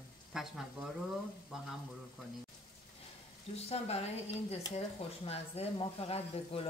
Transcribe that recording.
پشمک بار رو با هم مرور کنیم. دوستان، برای این دسر خوشمزه ما فقط به گل.